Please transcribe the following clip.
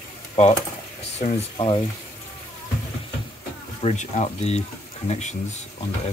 But as soon as I bridge out the connections on the air